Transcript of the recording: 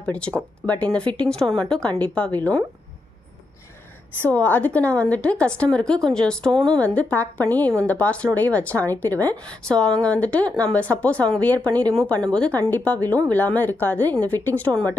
பிடிச்சிக்கும். பட் இந்த fitting stone மட்டும் கண்டிப்பாக விழும். ஸோ அதுக்கு நான் வந்துட்டு கஸ்டமருக்கு கொஞ்சம் ஸ்டோனும் வந்து பேக் பண்ணி இந்த பார்சலோடையே வச்சு அனுப்பிடுவேன். ஸோ அவங்க வந்துட்டு நம்ம சப்போஸ் அவங்க வியர் பண்ணி ரிமூவ் பண்ணும்போது கண்டிப்பாக விழும், விழாமல் இருக்காது. இந்த ஃபிட்டிங் ஸ்டோன் மட்டும்.